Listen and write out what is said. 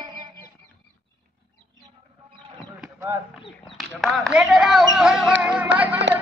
Raider out.